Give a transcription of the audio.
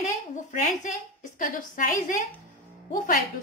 है वो फ्रेंड्स है। इसका जो साइज है वो 5 to